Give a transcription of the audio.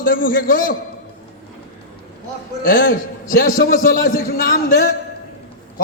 দে মুখে গো। শেষ সময় চলে আসে, একটু নাম দে।